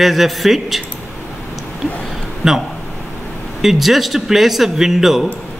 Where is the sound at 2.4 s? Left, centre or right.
Centre.